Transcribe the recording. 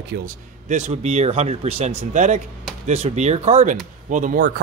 Molecules. This would be your 100% synthetic. This would be your carbon. Well, the more